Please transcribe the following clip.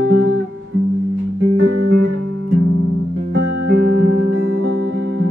(no speech)